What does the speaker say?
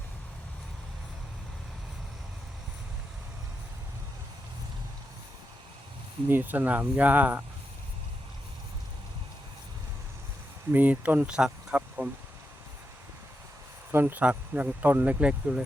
มีสนามหญ้า มีต้นสักครับผม ต้นสักยังต้นเล็กๆอยู่เลย